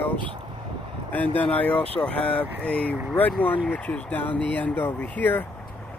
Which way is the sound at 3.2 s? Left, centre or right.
Left.